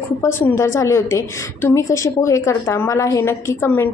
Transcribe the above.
खूपच सुंदर झाले होते. तुम्ही कसे पोहे करता मला हे नक्की कमेंट.